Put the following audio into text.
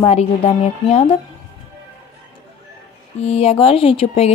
Marido da minha cunhada. E agora, gente, eu peguei.